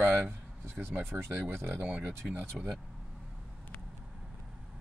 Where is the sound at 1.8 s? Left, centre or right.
Right.